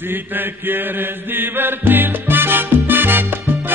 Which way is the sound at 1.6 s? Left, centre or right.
Right.